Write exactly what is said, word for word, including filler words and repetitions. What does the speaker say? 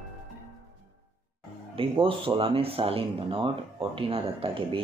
Big boss सोलह में शालीन भनोट और टीना दत्ता के बीच।